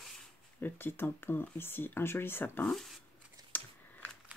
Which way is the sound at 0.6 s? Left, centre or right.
Left.